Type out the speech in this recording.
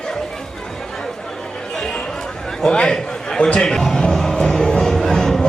Okay, వచ్చేయండి.